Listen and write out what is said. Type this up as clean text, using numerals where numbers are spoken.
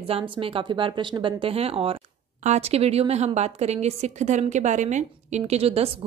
Exams में काफ़ी बार प्रश्न बनते हैं। और आज के वीडियो में हम बात करेंगे सिख धर्म के बारे में, इनके जो 10